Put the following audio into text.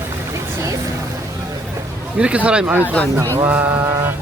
이렇게 사람이 많을 수가 있나. 와.